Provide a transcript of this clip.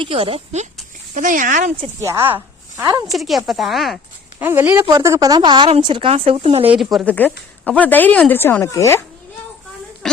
வர இப்பதான் ஆரம்பிச்சிருக்கியா? ஆரம்பிச்சிருக்கியா? இப்பதான் வெளியில போறதுக்கு இப்பதான் ஆரம்பிச்சிருக்கான். செவுத்து மேல ஏறி போறதுக்கு அவ்வளவு தைரியம் வந்துருச்சு அவனுக்கு.